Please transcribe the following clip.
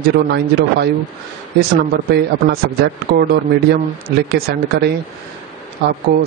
0905 इस नंबर पे अपना सब्जेक्ट कोड और मीडियम लिख के सेंड करें। आपको।